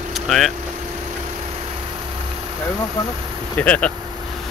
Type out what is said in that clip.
Oh yeah. Fair enough, Yeah.